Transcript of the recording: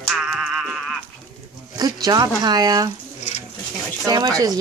Good job, Kaya. Sandwich is.